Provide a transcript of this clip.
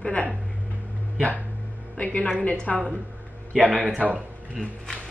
For them? Yeah. Like you're not going to tell them? Yeah, I'm not going to tell them.